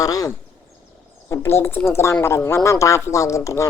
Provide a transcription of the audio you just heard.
இப்படி இடிச்சு நிற்கிறான் பாரு. இவன் தான் டிராஃபிக் ஆக்கிட்டு இருக்கான்.